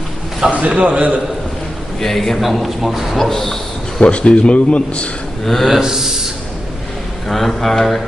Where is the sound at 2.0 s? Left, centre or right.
Centre.